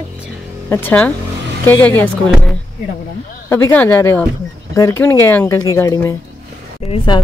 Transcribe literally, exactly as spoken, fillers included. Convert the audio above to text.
अच्छा, क्या क्या किया स्कूल में? अभी कहाँ जा रहे हो आप? घर क्यों नहीं गए अंकल की गाड़ी में? तेरे साथ।